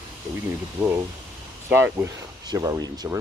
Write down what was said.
So we need to start with Shevarim.